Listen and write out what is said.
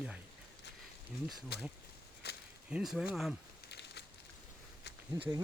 ใหญ่ หินสวย หินสวยงาม หินสวยงาม